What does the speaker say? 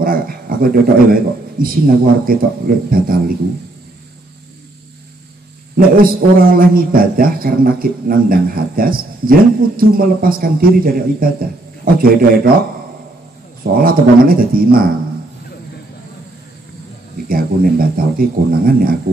Ora, aku ethok wae kok. Isin aku arep ketok lek batal iku. Nek wis ora oleh ibadah karena nandang hadas, jenengan kudu melepaskan diri dari ibadah. Aja etok-etok salat apa meneh dadi imam. Iki aku nek batalke konangan nek aku.